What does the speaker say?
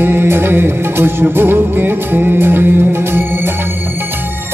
खुशबू के फेरे।